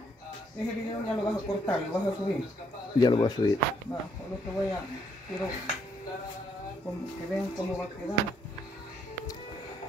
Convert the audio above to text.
Ese video ya lo vas a cortar, lo vas a subir. Ya lo voy a subir. Va, solo te voy a... Quiero que vean cómo va a quedar.